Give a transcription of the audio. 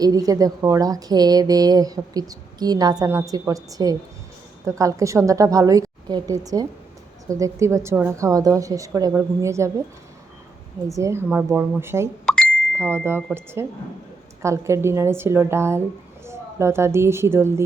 এদিকে দেখো ওরা খেয়ে দিয়ে সব কিছু কি নাচানাচি করছে। তো কালকে সন্ধ্যাটা ভালোই কেটেছে। তো দেখতেই পাচ্ছ ওরা খাওয়া দাওয়া শেষ করে এবার ঘুমিয়ে যাবে। এই যে আমার বরমশাই খাওয়া দাওয়া করছে। কালকের ডিনারে ছিল ডাল, লতা দিয়ে শীতল দিয়ে।